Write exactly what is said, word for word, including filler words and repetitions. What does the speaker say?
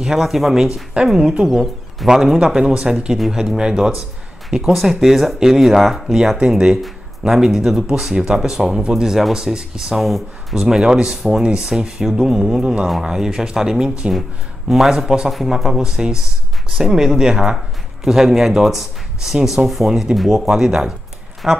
Relativamente é muito bom. Vale muito a pena você adquirir o Redmi AirDots e com certeza ele irá lhe atender na medida do possível, tá, pessoal? Não vou dizer a vocês que são os melhores fones sem fio do mundo, não. Aí eu já estaria mentindo. Mas eu posso afirmar para vocês, sem medo de errar, que os Redmi AirDots sim são fones de boa qualidade. A